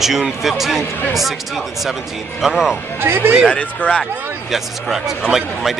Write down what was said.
June 15th, 16th, and 17th. Oh, no. That is correct. Yes, it's correct. I'm like, my